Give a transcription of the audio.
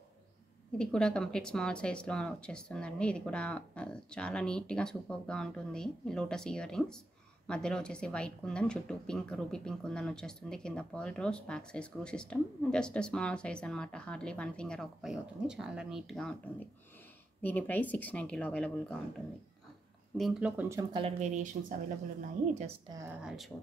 ఇది కూడా complete small సైజ్లో వచ్చేస్తుందండి. ఇది కూడా చాలా నీట్గా సూపర్గా ఉంటుంది. Lotus ear rings, మధ్యలో వచ్చేసి వైట్ కుందన్, చుట్టూ pink, ruby pink kundan వచ్చేస్తుంది. కింద pearl rose, back side screw system, just small size అనమాట. Hardly one finger occupy అవుతుంది. చాలా నీట్గా ఉంటుంది. దీని ప్రైస్ 690లో అవైలబుల్గా ఉంటుంది. దీంట్లో కొంచెం colour variations available ఉన్నాయి. Just I show.